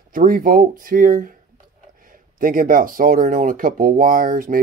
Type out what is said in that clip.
3 volts here. Thinking about soldering on a couple of wires, maybe.